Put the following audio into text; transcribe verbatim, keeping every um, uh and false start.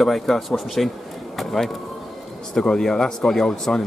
Baker squash machine. Anyway, still got the uh, that's got the old sign.